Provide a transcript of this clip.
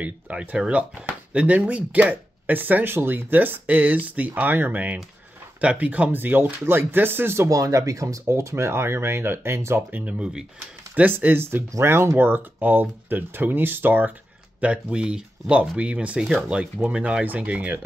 I tear it up. And then we get, essentially, this is the Iron Man that becomes the ultimate, like, this is the one that becomes Ultimate Iron Man that ends up in the movie. This is the groundwork of the Tony Stark that we love. We even see here, like, womanizing, getting